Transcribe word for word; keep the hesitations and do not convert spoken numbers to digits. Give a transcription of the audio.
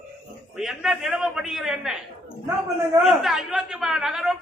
என்ன நிலைமை படிக்கிற என்ன? என்ன பண்ணுங்க? இந்த அயோத்தி நகரம்.